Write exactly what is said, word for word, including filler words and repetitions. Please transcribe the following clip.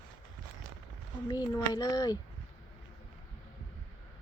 บ่มีหน่วยเลย